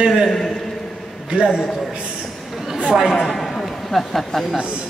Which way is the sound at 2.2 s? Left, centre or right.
Centre.